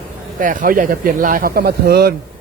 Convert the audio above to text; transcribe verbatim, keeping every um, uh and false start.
แต่เขาอยากจะเปลี่ยนลายเขาก็มา turn.